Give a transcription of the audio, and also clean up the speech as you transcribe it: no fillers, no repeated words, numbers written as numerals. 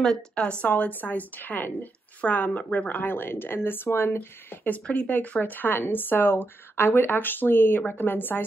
A solid size 10 from River Island, and this one is pretty big for a 10. So I would actually recommend size